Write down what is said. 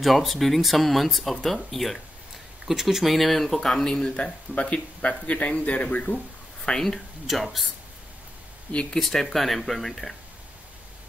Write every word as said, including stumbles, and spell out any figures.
Jobs during some months of the year. कुछ कुछ महीने में उनको काम नहीं मिलता है, बाकी बाकी के time they are able to find jobs. ये किस टाइप का अनएम्प्लॉयमेंट है?